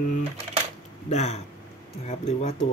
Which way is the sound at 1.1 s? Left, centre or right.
Left.